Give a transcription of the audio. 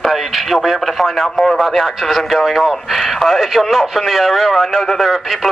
Page, you'll be able to find out more about the activism going on. If you're not from the area, I know that there are people